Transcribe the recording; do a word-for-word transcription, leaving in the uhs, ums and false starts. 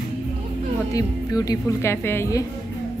बहुत ही beautiful cafe है ये।